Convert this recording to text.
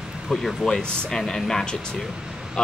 put your voice and match it to.